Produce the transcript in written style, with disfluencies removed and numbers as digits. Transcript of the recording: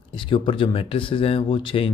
इसके ऊपर जो मैट्रेसेस हैं वो 6 इंच।